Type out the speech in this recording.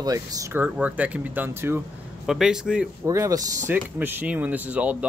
Like skirt work that can be done too. But basically, we're gonna have a sick machine when this is all done.